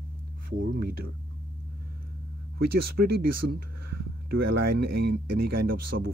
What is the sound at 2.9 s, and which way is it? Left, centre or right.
Speech, right.